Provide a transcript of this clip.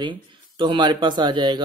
तो हमारे पास आ जाएगा।